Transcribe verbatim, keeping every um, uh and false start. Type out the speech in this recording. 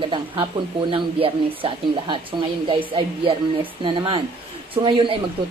Magandang hapon po ng Biyernes sa ating lahat. So ngayon guys ay Biyernes na naman. So ngayon ay magtutuloy.